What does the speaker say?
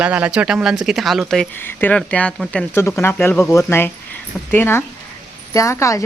झाला. छोट्या मुलांचं किती हाल होतंय, ते रडत्यात, मग त्यांचं दुखणं आपल्याला बघवत नाही. मग ते ना त्या काळजी.